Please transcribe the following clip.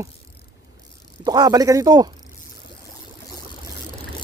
Dito ka, balik ka dito.